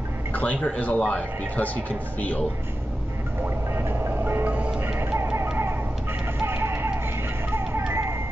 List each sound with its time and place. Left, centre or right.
0.3 s a man's voice: left
3.4 s music: right
4.5 s music: right
4.8 s music: right
6.4 s music: right